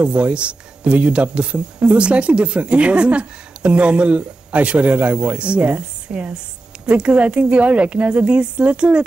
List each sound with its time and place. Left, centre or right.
0.0 s speech: right